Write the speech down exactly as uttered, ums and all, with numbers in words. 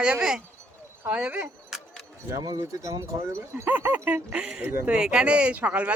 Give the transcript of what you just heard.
যাবে, খাওয়া যাবে। যেমন লুচি তেমন খাওয়া যাবে। তো এখানে সকালবেলা।